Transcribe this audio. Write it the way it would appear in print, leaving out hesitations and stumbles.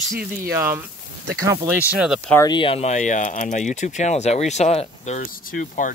See the compilation of the party on my YouTube channel? Is that where you saw it? There's two parties.